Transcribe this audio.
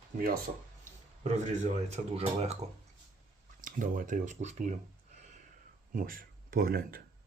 М'ясо розрізається дуже легко. Давайте його скуштуємо. Ось, погляньте.